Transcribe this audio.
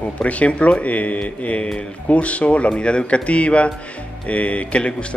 Como por ejemplo el curso, la unidad educativa, qué le gusta.